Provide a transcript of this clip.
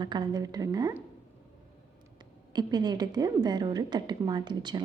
கலந்து விட்டுருங்க. இப்போ இதை எடுத்து வேற ஒரு தட்டுக்கு மாற்றி வச்சிடலாம்.